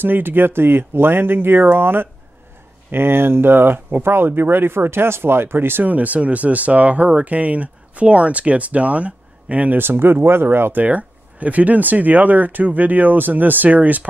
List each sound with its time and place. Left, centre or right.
0.0 s speech: right
9.8 s speech: right
10.8 s speech: right